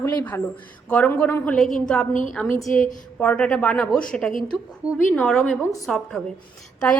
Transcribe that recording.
হলেই ভালো। গরম গরম হলে কিন্তু আমি যে পরোটাটা বানাবো সেটা কিন্তু খুবই নরম এবং সফট হবে। তাই।